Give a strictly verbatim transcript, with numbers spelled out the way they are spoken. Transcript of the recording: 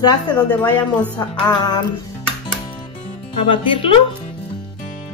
Traste donde vayamos a, a, a batirlo.